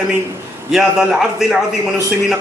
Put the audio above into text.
يا ذا العرش العظيم ونسمين.